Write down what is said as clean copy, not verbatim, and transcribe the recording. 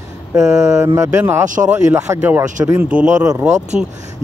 ما بين 10 إلى حاجة و20 دولار الرطل.